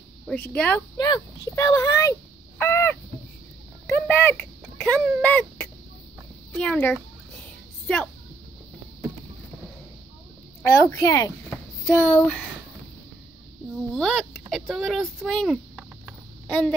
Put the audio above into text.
Where'd she go? No, she fell behind. Ah! Come back! Come back! Found her. So, okay. So, look, it's a little swing. And